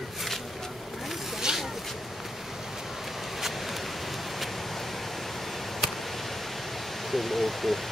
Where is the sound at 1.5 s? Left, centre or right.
Right.